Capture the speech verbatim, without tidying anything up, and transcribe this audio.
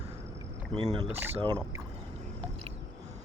மீன் நல்லா சாப்பிடும்.